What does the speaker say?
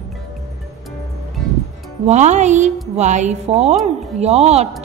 Y, Y for yacht.